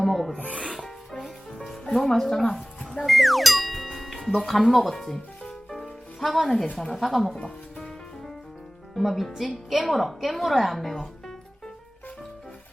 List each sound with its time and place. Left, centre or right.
0.0 s a woman's voice: centre
1.7 s speech: centre
3.1 s music: centre
4.4 s a woman's voice: centre
7.4 s music: centre
9.0 s a woman's voice: centre